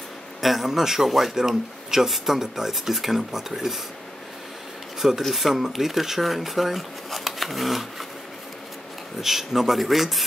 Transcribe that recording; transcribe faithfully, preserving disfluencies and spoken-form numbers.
And I'm not sure why they don't just standardize this kind of batteries. So there is some literature inside, uh, which nobody reads.